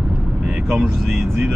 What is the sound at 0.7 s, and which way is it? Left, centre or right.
Speech, centre.